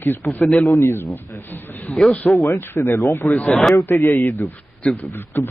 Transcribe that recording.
Para o fenelonismo. Eu sou o anti-Fenelon, por exemplo, eu teria ido.